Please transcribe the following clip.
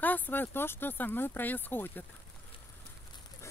Показываю то, что со мной происходит.